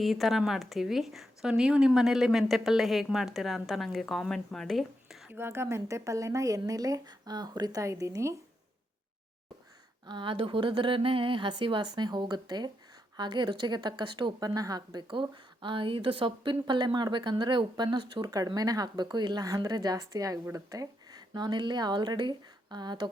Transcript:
ಈ ಥರ ಮಾಡ್ತೀವಿ. ಸೊ ನೀವು ನಿಮ್ಮ ಮನೇಲಿ ಮೆಂತ್ಯ ಪಲ್ಯ ಹೇಗೆ ಮಾಡ್ತೀರಾ ಅಂತ ನನಗೆ ಕಾಮೆಂಟ್ ಮಾಡಿ. ಇವಾಗ ಮೆಂತ್ಯ ಪಲ್ಯನ ಎಣ್ಣೆಲೇ ಹುರಿತಾ ಇದ್ದೀನಿ. ಅದು ಹುರಿದ್ರೇ ಹಸಿ ವಾಸನೆ ಹೋಗುತ್ತೆ. ಹಾಗೆ ರುಚಿಗೆ ತಕ್ಕಷ್ಟು ಉಪ್ಪನ್ನು ಹಾಕಬೇಕು. ಇದು ಸೊಪ್ಪಿನ ಪಲ್ಯ ಮಾಡಬೇಕಂದ್ರೆ ಉಪ್ಪನ್ನು ಚೂರು ಕಡಿಮೆನೇ ಹಾಕಬೇಕು, ಇಲ್ಲ ಅಂದರೆ ಜಾಸ್ತಿ ಆಗಿಬಿಡುತ್ತೆ. ನಾನಿಲ್ಲಿ ಆಲ್ರೆಡಿ.